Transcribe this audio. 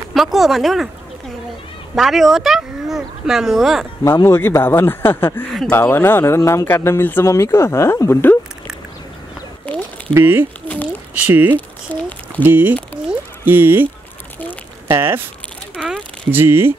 म को हो भन्देऊ न? भाभी हो त? मामु हो। मामु हो कि भावना? भावना भनेर नाम काट्न मिल्छ मम्मीको? हँ भुन्टु? B C D E F G।